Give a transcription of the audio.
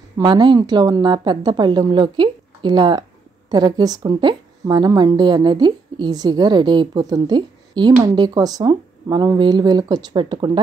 మన ఇంట్లో ఉన్న పెద్ద పళ్ళెంలోకి ఇలా తిరగేసుకుంటే మన మండి అనేది ఈజీగా రెడీ అయిపోతుంది. ఈ మండీ కోసం మనం వేలు వేలు ఖర్చు పెట్టకుండా